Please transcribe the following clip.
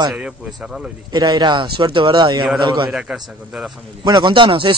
Gracias a Dios pude cerrarlo y listo. Era suerte, ¿verdad? Digamos, y ahora volver a casa con toda la familia. Bueno, contanos, es